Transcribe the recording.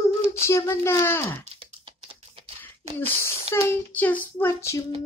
Gemini. You say just what you